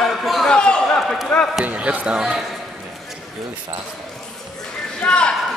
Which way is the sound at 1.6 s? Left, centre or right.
Centre.